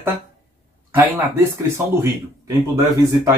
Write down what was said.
Aí na descrição do vídeo. Quem puder visitar